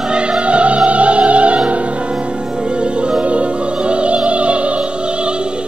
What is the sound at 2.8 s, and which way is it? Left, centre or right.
Opera, right.